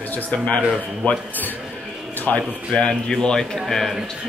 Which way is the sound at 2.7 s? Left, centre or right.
Left.